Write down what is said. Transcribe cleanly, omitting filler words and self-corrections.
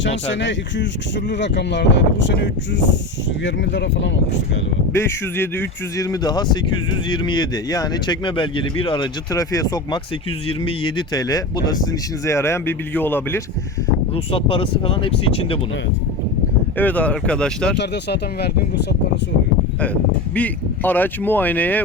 Geçen sene 200 küsürlü rakamlardaydı. Bu sene 320 lira falan olmuştu galiba. 507 320 daha 827. Yani çekme belgeli bir aracı trafiğe sokmak 827 TL. Bu da sizin işinize yarayan bir bilgi olabilir. Ruhsat parası falan hepsi içinde bunun. Evet. Evet arkadaşlar. Noterde zaten verdiğim ruhsat parası oluyor. Evet. Bir araç muayeneye